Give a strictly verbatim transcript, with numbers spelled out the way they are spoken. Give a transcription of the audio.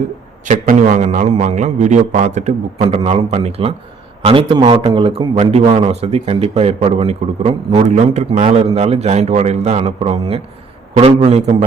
Check பண்ணி வாங்கினாலும் வாங்கலாம். வீடியோ பார்த்துட்டு புக் பண்ணுறனாலும் பண்ணிக்கலாம். அனைத்து மாவட்டங்களுக்கும் வண்டி வாகன வசதி கண்டிப்பாக ஏற்பாடு பண்ணி கொடுக்குறோம். நூறு கிலோமீட்டருக்கு மேலே இருந்தாலும் ஜாயிண்ட் வாடகையில் தான் அனுப்புகிறோங்க. குடல் புழு நீக்கம்.